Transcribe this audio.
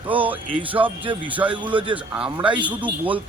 তো এইসব যে বিষয়গুলো যে আমরাই শুধু বলতে।